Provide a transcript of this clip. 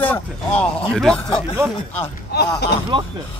Oh, he blocked it. He blocked it. He blocked it.